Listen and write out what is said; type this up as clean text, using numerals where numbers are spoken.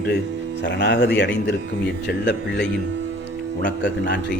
என்று சரணாகதி அடைந்திருக்கும் என் செல்ல பிள்ளையின் உனக்காக நான் செய்ய.